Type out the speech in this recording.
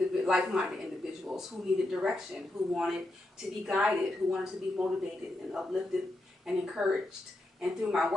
Like-minded individuals who needed direction, who wanted to be guided, who wanted to be motivated and uplifted and encouraged. And through my